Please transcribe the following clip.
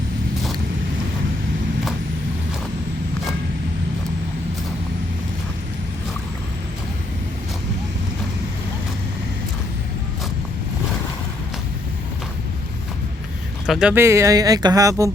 Kagabi ay kahapon.